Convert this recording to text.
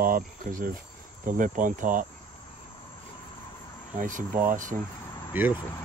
Because of the lip on top. Nice embossing. Beautiful.